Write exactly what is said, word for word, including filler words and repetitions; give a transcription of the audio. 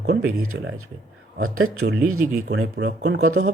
কোণ বেরিয়ে চলে আসবে। অর্থাৎ চল্লিশ ডিগ্রি কোণের পূরক কোণ কত হবে?